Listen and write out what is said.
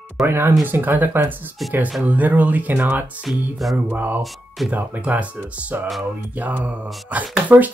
Right now I'm using contact lenses because I literally cannot see very well without my glasses, so yeah. The first